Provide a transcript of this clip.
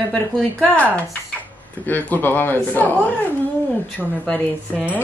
Me perjudicás. Te pido disculpas, Pame, pero... Esa gorra es mucho, me parece, ¿eh?